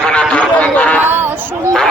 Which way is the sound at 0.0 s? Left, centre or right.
Centre.